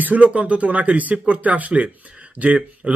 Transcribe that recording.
কিছু লোক অন্তত ওনাকে রিসিভ করতে আসলে যে।